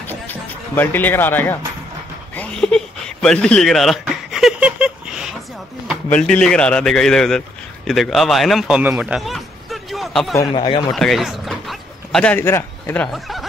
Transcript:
बाल्टी लेकर आ रहा है क्या? बाल्टी लेकर आ रहा, बाल्टी लेकर आ रहा। देखो इधर उधर, ये देखो अब आए ना फॉर्म में मोटा, अब फॉर्म में आ गया मोटा गाइस। आजा इधर आ, इधर आ।